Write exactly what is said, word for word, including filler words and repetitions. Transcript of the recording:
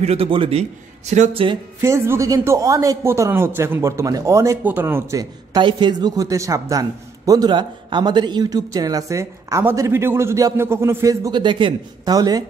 ভিডিওতে বলে দিই, সেটা হচ্ছে ফেসবুকে কিন্তু অনেক প্রতারণা হচ্ছে এখন বর্তমানে, অনেক প্রতারণা হচ্ছে, তাই ফেসবুক হতে সাবধান। বন্ধুরা, আমাদের ইউটিউব চ্যানেল আছে, আমাদের ভিডিওগুলো যদি আপনি কখনো ফেসবুকে দেখেন তাহলে।